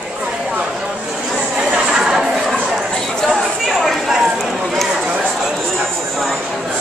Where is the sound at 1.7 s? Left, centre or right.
Centre.